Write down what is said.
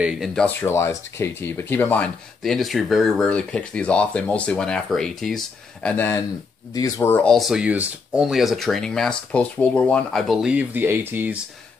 Industrialized KT. But keep in mind, the industry very rarely picked these off. They mostly went after ATs. And then these were also used only as a training mask post-World War I. I believe the ATs